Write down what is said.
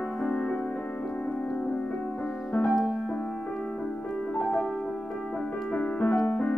(no speech)